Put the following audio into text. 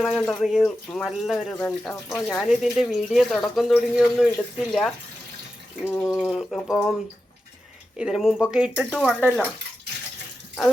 കണ്ടിട്ടുണ്ടെങ്കിൽ നല്ലൊരു ഇതാണ് കേട്ടോ. അപ്പോൾ ഞാനിതിന്റെ വീഡിയോ തുടക്കം തുടങ്ങിയൊന്നും എടുത്തില്ല. അപ്പോൾ ഇതിന് മുമ്പൊക്കെ ഇട്ടിട്ടും ഉണ്ടല്ലോ. അത്.